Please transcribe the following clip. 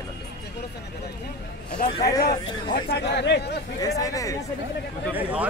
एकदम साइड हो, साइड हो रे।